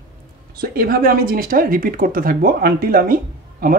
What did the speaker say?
so এভাবে আমি জিনিসটা রিপিট করতে থাকবো আনটিল আমি আমার